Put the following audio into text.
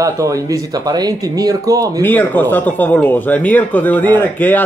Andato in visita parenti, Mirko. Mirko è stato favoloso e Mirko devo dire che ha